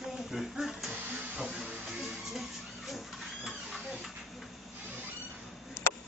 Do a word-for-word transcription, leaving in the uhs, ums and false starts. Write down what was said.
Three, four, five.